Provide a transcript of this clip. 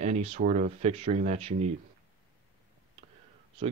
any sort of fixturing that you need. So